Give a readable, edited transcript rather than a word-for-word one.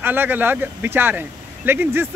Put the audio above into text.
अलग अलग विचार हैं, लेकिन जिस